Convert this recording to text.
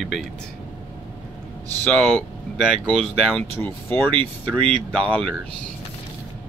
Rebate. So that goes down to $43.